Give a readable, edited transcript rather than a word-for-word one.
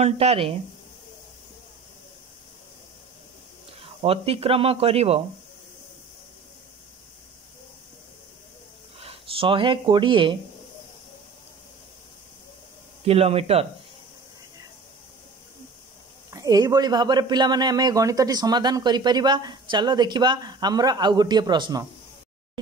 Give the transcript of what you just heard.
ଘଣ୍ଟାରେ ଅତିକ୍ରମ କରିବ 120 କିଲୋମିଟର। ଏଇଭଳି ଭାବରେ ପିଲାମାନେ ଆମେ ଗଣିତଟି ସମାଧାନ କରିପାରିବା। ଚାଲ ଦେଖିବା ଆମର ଆଉ ଗୋଟିଏ ପ୍ରଶ୍ନ।